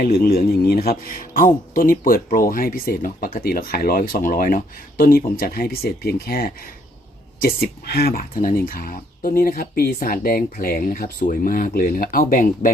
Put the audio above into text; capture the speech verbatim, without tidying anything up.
เหลืองๆอย่างนี้นะครับ เอ้าต้นนี้เปิดโปรให้พิเศษเนาะปกติเราขายร้อยสองร้อยเนาะต้นนี้ผมจัดให้พิเศษเพียงแค่ เจ็ดสิบห้า บาทเท่านั้นเองครับต้นนี้นะครับปีศาจแดงแผลงนะครับสวยมากเลยนะครับ เอาแบ่งแบ่ง